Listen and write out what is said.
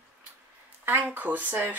Ankles, so